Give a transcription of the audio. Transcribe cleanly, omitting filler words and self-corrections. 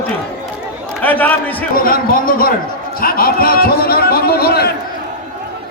এই যারা মিছিল স্লোগান বন্ধ করেন, আপনার স্লোগান বন্ধ করেন।